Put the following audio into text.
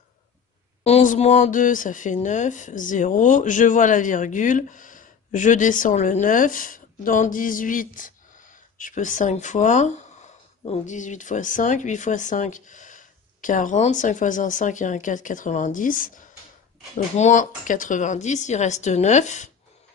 11 moins 2, ça fait 9, 0. Je vois la virgule, je descends le 9. Dans 18, je peux 5 fois. Donc 18 fois 5, 8 fois 5, 40, 5 fois 1, 5 et 1, 4, 90. Donc moins 90, il reste 9.